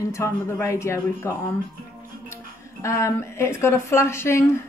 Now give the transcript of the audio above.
In time with the radio we've got on. It's got a flashing